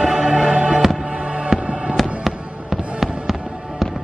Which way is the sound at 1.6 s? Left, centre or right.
Right.